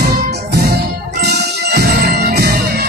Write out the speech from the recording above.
(no speech)